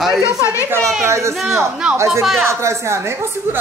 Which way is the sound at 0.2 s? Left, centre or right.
Left.